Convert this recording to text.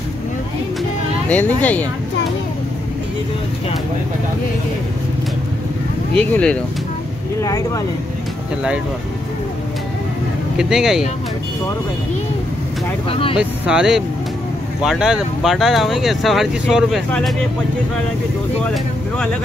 Nail नहीं चाहिए? ये क्यों ले रहे हो? ये लाइट वाले। अच्छा लाइट वाले। कितने का ये? 100 रुपये का लाइट वाले। भाई सारे बाटा बाटा रहा है कि सब हर चीज़ 100 रुपये वाला भी, 25 वाला भी, 200 वाला, वो अलग।